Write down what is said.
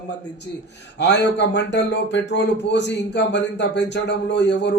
సంబంధించి ఆ యొక్క మంటల్లో పెట్రోల్ పోసి ఇంకా మరింత పెంచడంలో ఎవరు.